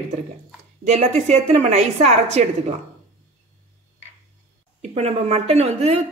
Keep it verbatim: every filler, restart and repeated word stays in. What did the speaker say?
எடுத்துருக்கேன். இது எல்லாத்தையும் சேர்த்து நம்ம நைஸாக அரைச்சி எடுத்துக்கலாம். இப்போ நம்ம மட்டன் வந்து